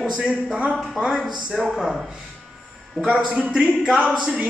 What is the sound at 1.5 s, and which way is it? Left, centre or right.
Speech, centre.